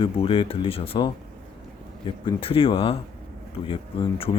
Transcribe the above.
몰에 들리셔서 예쁜 트리와 또 예쁜 조명.